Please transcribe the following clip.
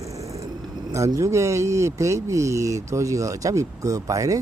나중에 이 베이비 도지가 어차피 그.